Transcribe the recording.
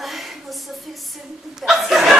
Ich muss so viel Sünden büßen.